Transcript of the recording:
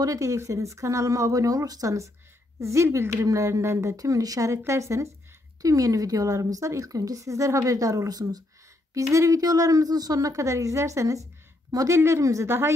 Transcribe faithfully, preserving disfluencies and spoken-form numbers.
Abone değilseniz kanalıma abone olursanız, zil bildirimlerinden de tümünü işaretlerseniz tüm yeni videolarımızdan ilk önce sizler haberdar olursunuz. Bizleri videolarımızın sonuna kadar izlerseniz modellerimizi daha